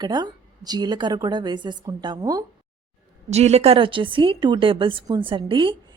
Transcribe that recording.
ఇక్కడ జీలకర్ర కూడా వేసేసుకుంటాము. జీలకర్ర వచ్చేసి 2 టేబుల్ స్పూన్స్ అండి.